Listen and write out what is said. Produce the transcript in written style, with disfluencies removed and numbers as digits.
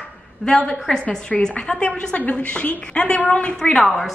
Velvet Christmas trees. I thought they were just like really chic, and they were only $3.